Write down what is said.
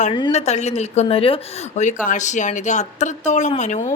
കണ്ണ് തള്ളി നിൽക്കുന്നൊരു കാഴ്ചയാണിത്. അത്രത്തോളം.